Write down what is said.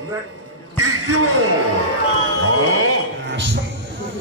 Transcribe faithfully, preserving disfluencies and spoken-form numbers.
Iki lho. Oh, asem.